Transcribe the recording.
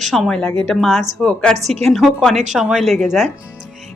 সময় লাগে, এটা মাছ হোক আর চিকেন হোক, অনেক সময় লেগে যায়।